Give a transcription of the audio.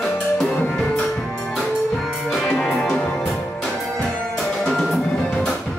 (no speech)